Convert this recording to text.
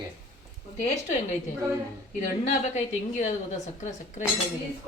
Taste ಹೆಂಗೈತೆ ಇದು? ಹಣ್ಣು ಆಗ್ಬೇಕೈತೆ, ಹೆಂಗಿರೋದು ಗೊತ್ತಾ? ಸಕ್ಕರೆ ಸಕ್ಕರೆ ಇದ್ದಂಗೆ.